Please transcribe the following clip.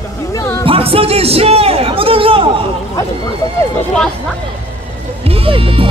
박서진 씨의 무대입니다. 좋아하시나?